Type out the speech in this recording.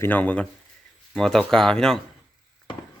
ພີ່ນ້ອงเบิ่งก่อน หม้อเตากาพี่น้อง